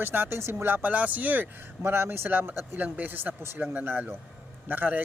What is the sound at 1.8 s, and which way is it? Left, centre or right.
Speech, right.